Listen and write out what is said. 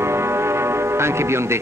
Anche Biondetti.